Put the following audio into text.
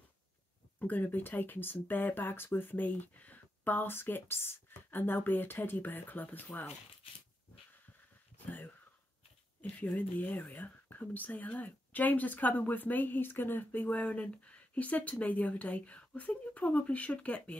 I'm going to be taking some bear bags with me, baskets, and there'll be a teddy bear club as well. So if you're in the area, come and say hello. James is coming with me. He's going to be wearing an... He said to me the other day, I think you probably should get me